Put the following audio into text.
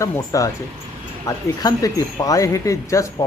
মোড়টা আছে। আর এখান থেকে পায়ে হেঁটে জাস্ট।